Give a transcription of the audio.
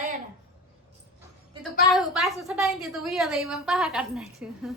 તે તો પાછું પાછું ચડાવીને તે તો વૈયા દઈ એમ પાહા કાઢ નાખ્યું.